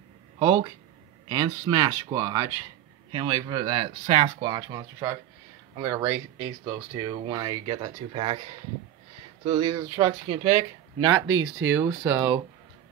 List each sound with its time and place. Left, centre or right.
0.4 s speech: centre
9.4 s speech: centre
11.2 s speech: right
11.7 s speech: centre